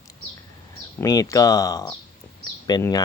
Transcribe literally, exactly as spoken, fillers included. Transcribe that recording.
มีดก็ เป็นงาน